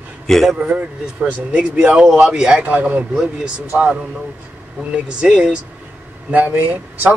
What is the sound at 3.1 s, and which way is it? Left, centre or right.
Speech, centre.